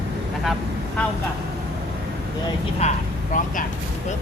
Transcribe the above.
นะครับ เข้ากับ เดือยที่ถาดพร้อมกันปึ๊บ